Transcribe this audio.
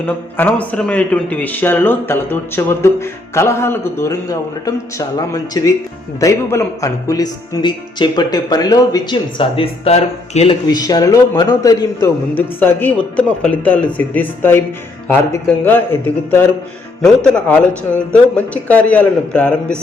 అనవసరమైనటువంటి విషయాలలో తలదూర్చవద్దు. కలహాలకు దూరంగా ఉండటం చాలా మంచిది. దైవబలం అనుకూలిస్తుంది. చేపట్టే పనిలో విజయం సాధిస్తారు. కీలక విషయాలలో మనోధైర్యంతో ముందుకు సాగి ఉత్తమ ఫలితాలు సిద్ధిస్తాయి. ఆర్థికంగా ఎదుగుతారు. నూతన ఆలోచనలతో మంచి కార్యాలను ప్రారంభిస్తారు.